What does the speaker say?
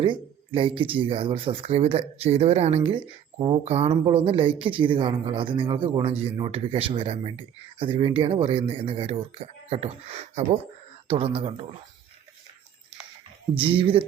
Like ചെയ്യുക. അതുപോലെ subscribe ചെയ്തവരാണെങ്കിൽ കാണുമ്പോഴൊന്ന് like ചെയ്ത് കാണുക. അത് നിങ്ങൾക്ക് ഗുണം ചെയ്യും നോട്ടിഫിക്കേഷൻ വരാൻ വേണ്ടി. അതിനു വേണ്ടിയാണ് പറയുന്നത് എന്ന കാര്യം ഓർക്കുക കേട്ടോ. അപ്പോൾ തുടർന്ന് കണ്ടോളൂ. ജീവിത.